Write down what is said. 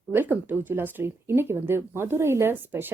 Welcome to Jula stream. இன்னைக்கு வந்து மதுரையில் ஸ்பெஷல்.